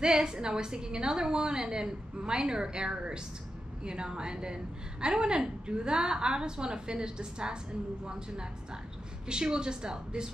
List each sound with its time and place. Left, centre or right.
0.0 s a woman's voice: centre